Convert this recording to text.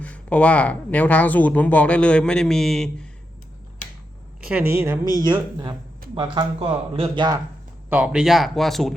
เพราะว่าแนวทางสูตรผมบอกได้เลยไม่ได้มี แค่นี้นะมีเยอะนะครับ บางครั้งก็เลือกยากตอบได้ยากว่าสูตร